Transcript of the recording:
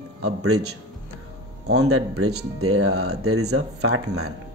A bridge. On that bridge there is a fat man.